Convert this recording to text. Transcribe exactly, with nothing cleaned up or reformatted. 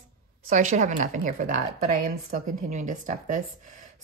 So I should have enough in here for that, but I am still continuing to stuff this.